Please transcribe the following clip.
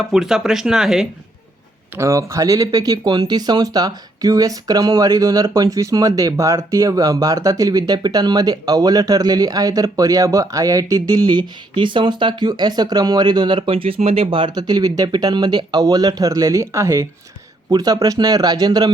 पुढचा प्रश्न आहे, खालीलपैकी कोणती संस्था QS क्रमवारी 2025मध्ये भारतातील विद्यापीठांमध्ये अव्वल ठरलेली आहे? तर पर्याय ब IIT Delhi ही संस्था QS क्रमवारी 2025मध्ये भारतातील विद्यापीठांमध्ये अव्वल ठरलेली आहे. पुढचा प्रश्न आहे, राजेंद्र.